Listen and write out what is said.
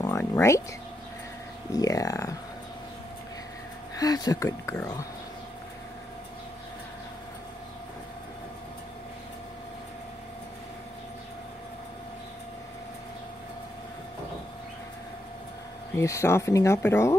On, right? Yeah. That's a good girl. Are you softening up at all?